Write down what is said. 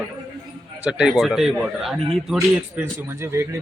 चटई बॉर्डर. चटई बॉर्डर आणि ही थोडी एक्सपेन्सिव्ह, म्हणजे वेगळी.